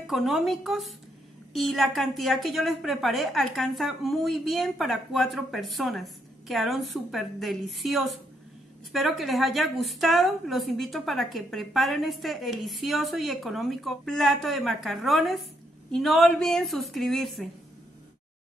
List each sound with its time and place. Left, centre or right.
0.0 s a woman's voice: centre